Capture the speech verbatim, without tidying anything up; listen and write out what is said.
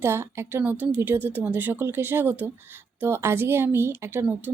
তা একটা নতুন ভিডিওতে তোমাদের সকলকে স্বাগত। তো আজকে আমি একটা নতুন।